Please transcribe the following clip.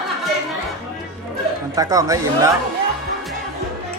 มันตากล้องก็อิ่มแล้ว